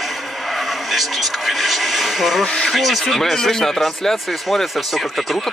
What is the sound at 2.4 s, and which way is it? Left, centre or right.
Speech, centre.